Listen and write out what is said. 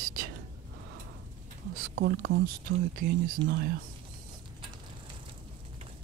Сколько он стоит, я не знаю.